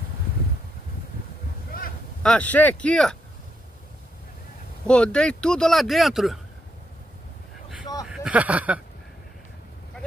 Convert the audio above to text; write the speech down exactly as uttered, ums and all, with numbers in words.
Achei aqui, ó. Rodei tudo lá dentro.